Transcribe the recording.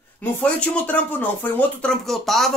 Não foi o último trampo não, foi um outro trampo que eu tava.